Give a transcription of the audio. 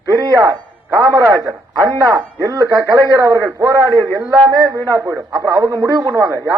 பெரியார், காமராஜர், அண்ணா, கலைஞர் அவர்கள் போராடியது எல்லாமே வீணா போயிடும். அப்புறம் அவங்க முடிவு பண்ணுவாங்க.